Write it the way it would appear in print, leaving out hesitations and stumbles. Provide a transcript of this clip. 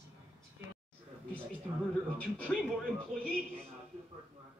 This is the murder of two Creemore employees.